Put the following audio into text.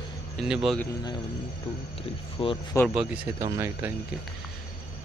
ఎన్ని బోగీలు ఉన్నాయి? 1 2 3 4 4 బోగీస్ అయితే ఉన్నాయి ట్రైన్కి.